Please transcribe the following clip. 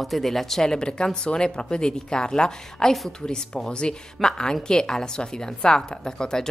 Della celebre canzone e proprio dedicarla ai futuri sposi, ma anche alla sua fidanzata Dakota.